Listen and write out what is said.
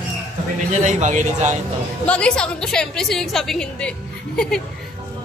Sabi niya na bagay din sa akin to. Bagay sa akin to, syempre. Sino yung sabing hindi?